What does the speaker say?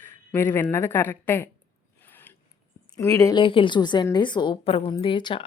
మీరు విన్నది కరెక్టే. వీడియోలోకి వెళ్ళి చూసేయండి, సూపర్గా ఉంది.